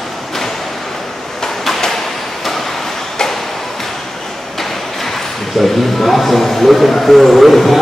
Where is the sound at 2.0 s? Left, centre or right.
Centre.